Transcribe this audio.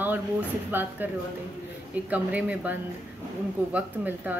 और वो सिर्फ बात कर रहे होते, एक कमरे में बंद, उनको वक्त मिलता।